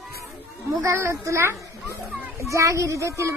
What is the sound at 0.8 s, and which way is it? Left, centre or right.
Speech, right.